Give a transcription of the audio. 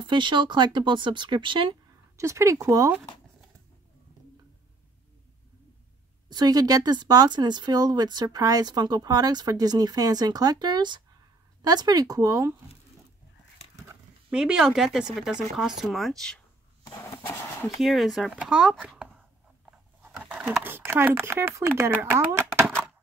Official collectible subscription, which is pretty cool. So you could get this box and it's filled with surprise Funko products for Disney fans and collectors. That's pretty cool. Maybe I'll get this if it doesn't cost too much. And here is our pop. I try to carefully get her out.